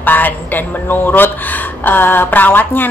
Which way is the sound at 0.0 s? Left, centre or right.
Left.